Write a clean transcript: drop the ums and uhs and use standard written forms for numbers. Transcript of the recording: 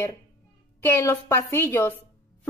Que en los pasillos.